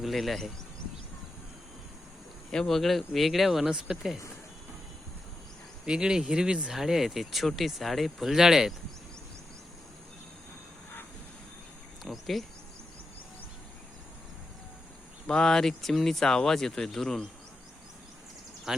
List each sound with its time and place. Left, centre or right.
0.0 s speech: centre
2.5 s speech: centre
5.8 s speech: centre
12.0 s speech: centre
15.3 s speech: centre